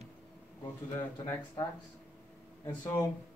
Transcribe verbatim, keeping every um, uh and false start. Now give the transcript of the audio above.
Go to the, to next task. And so.